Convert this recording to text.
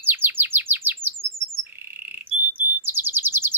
(no speech)